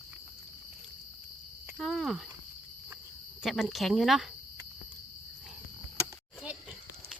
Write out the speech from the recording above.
อ๋อ จะมันแข็งอยู่เนาะ เห็ด